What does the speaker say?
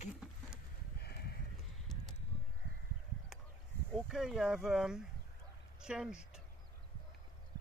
Okay, I've changed.